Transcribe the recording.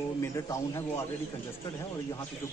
Mendhar town है वो already congested है और यहाँ पे जो।